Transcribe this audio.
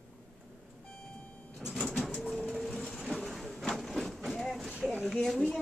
Okay, here we